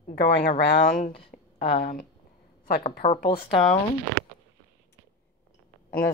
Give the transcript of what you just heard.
going around. It's like a purple stone. And